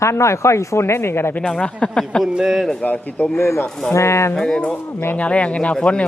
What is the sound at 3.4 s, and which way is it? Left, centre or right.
Speech, left.